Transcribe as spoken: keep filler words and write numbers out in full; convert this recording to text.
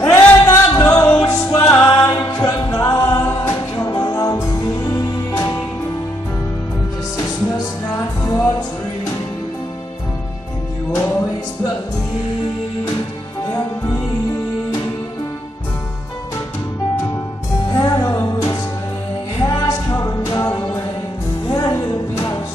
And I know just why you could not come along with me, 'cause this was not your dream, and you always believed in me. And oh, yesterday has come and gone away, and in the past.